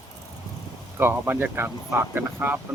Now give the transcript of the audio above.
ก็เอาบรรยากาศมาฝากกันนะครับ